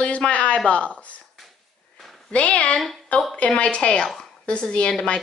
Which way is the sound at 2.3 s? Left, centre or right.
Left.